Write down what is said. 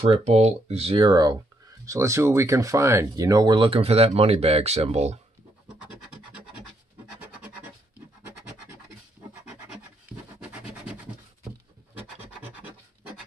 000. So let's see what we can find. You know, we're looking for that money bag symbol.